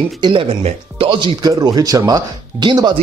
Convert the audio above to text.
11 में। टॉस जीतकर रोहित शर्मा गेंदबाजी।